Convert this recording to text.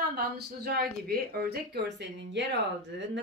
Da anlaşılacağı gibi ördek görselinin yer aldığı.